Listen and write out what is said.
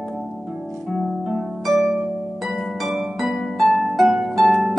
(no speech)